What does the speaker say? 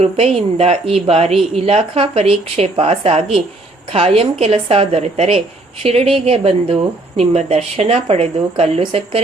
ಕೃಪೆಯಿಂದ ಈ ಬಾರಿ ಇಲಾಖಾ ಪರೀಕ್ಷೆ ಪಾಸಾಗಿ ಖಾಯಂ ಕೆಲಸ ದೊರೆತರೆ ಶಿರಡಿಗೆ ಬಂದು ನಿಮ್ಮ ದರ್ಶನ ಪಡೆದು ಕಲ್ಲು ಸಕ್ಕರೆ.